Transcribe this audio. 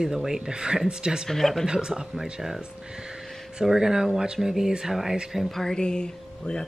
The weight difference just from having those off my chest. So we're gonna watch movies, have an ice cream party. We got